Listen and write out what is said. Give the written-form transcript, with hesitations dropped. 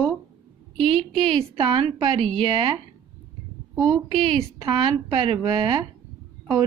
ई के स्थान पर य, उ के स्थान पर व और।